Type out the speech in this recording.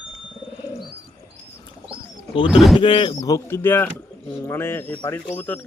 কবুতরের দিকে ভক্তি দেওয়া, মানে এই বাড়ির কবুতর।